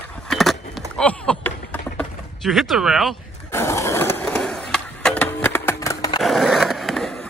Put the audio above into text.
Oh, did you hit the rail?